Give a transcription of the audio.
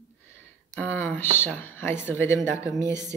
Așa, hai să vedem dacă mi iese.